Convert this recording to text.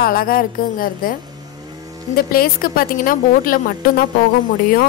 அழகாக இருக்குங்கிறது. இந்த பிளேஸ்க்கு பார்த்தீங்கன்னா போட்டில் மட்டும்தான் போக முடியும்.